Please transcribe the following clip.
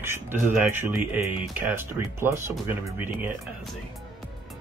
This is actually a CAS 3 Plus, so we're going to be reading it as a